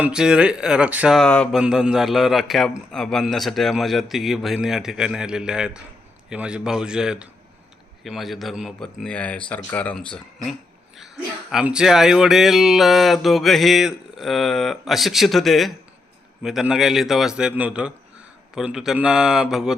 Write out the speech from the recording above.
आमचे रक्षाबंधन झालं. राख्या बांधण्यासाठी माझ्या तिघी बहिणी या ठिकाणी आलेल्या आहेत. हे माझे भाऊजी आहेत, हे माझी धर्मपत्नी आहे. सरकार आमचं, हं? आमचे आईवडील दोघंही अशिक्षित होते. मी त्यांना काही लिहिता वाचता येत नव्हतं, परंतु त्यांना भगवत.